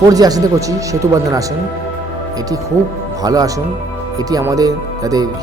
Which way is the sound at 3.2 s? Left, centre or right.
Centre.